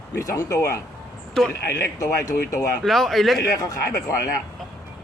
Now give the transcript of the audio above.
มีสองตัว ตัว ไอ้เล็กตัวไอ้ทุยตัว แล้วไอ้เล็ก ไอ้เล็กเขาขายไปก่อนแล้ว